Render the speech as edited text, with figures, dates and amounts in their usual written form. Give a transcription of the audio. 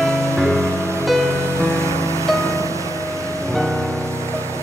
(no speech)